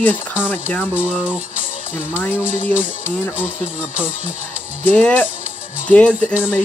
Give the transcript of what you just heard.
Comment down below in my own videos and also the posting. There's the anime.